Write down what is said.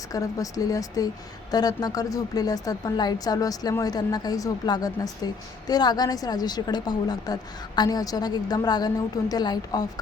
करत बसलेली असते. तर रत्नाकर झोपलेले असतात, पण लाईट चालू असल्यामुळे त्यांना काही झोप लागत नसते. ते रागानेच राजश्रीकडे पाहू लागतात आणि अचानक एकदम रागाने उठून ते लाईट ऑफ.